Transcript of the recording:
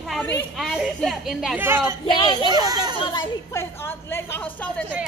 Had his ass cheek in that girl's face. Yeah, he was just going like he put his arms, legs on her shoulders.